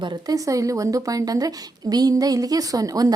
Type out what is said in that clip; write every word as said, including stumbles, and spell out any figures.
ಬರುತ್ತೆ. ಸೊ ಇಲ್ಲಿ ಒಂದು ಪಾಯಿಂಟ್ ಅಂದರೆ ಬಿ ಇಂದ ಇಲ್ಲಿಗೆ ಸೊನ್ನೆ ಒಂದು.